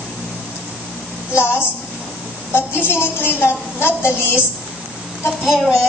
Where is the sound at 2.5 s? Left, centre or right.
Left.